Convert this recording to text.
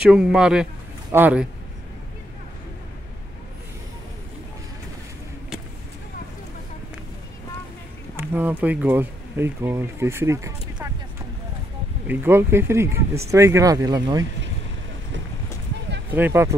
Ce unghi mare are. Da, păi gol, e gol, că e frig. E gol că e frig. E 3 grade la noi. 3-4.